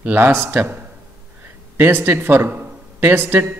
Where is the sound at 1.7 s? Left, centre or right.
Right.